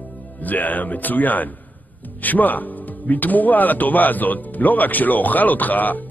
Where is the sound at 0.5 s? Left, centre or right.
Left.